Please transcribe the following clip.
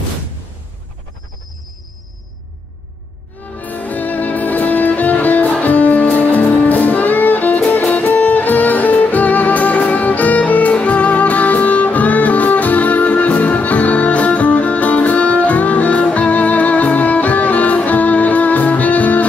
(no speech)